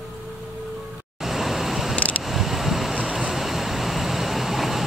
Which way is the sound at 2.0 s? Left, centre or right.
Left.